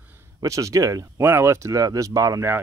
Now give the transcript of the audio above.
which is good. When I lifted it up, this bottomed out.